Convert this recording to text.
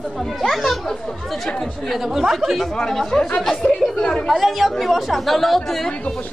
Co ci kupuję? Do kolczyki? Ale nie od Miłosza. Na lody.